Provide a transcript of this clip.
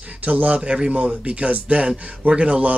To love every moment, because then we're going to love.